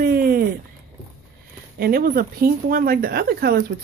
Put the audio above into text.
It. And it was a pink one. Like the other colors were